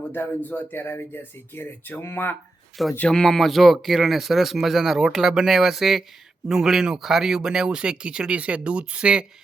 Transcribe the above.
વધાવીને જો અત્યારે આવી ગયા છે ઘેરે જમવા. તો જમવામાં જો કિરણે સરસ મજાના રોટલા બનાવ્યા છે, ડુંગળીનું ખારિયું બનાવ્યું છે, ખીચડી છે, દૂધ છે.